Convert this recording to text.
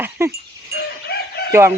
จอง